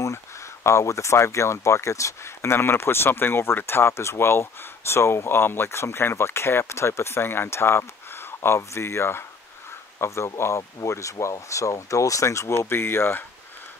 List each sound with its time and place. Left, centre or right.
0.7 s speech: left